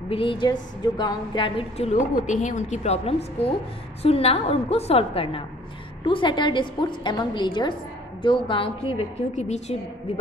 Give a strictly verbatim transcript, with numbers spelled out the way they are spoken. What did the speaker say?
Villagers जो गांव ग्रामीण जो लोग होते हैं उनकी प्रॉब्लम्स को सुनना और उनको सॉल्व करना। To settle disputes among villagers, जो गांव के व्यक्तियों के बीच।